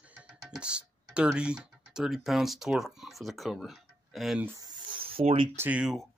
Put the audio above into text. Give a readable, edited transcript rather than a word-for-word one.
It's 30 pounds torque for the cover and 42.